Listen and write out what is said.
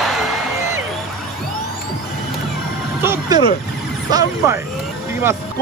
取ってる。3枚いきます。